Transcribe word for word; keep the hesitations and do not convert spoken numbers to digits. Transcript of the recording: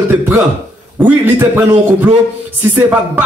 Te prend. Oui, il te prend un complot. Si c'est pas.